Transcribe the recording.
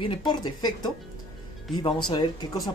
Viene por defecto. Y vamos a ver qué cosa.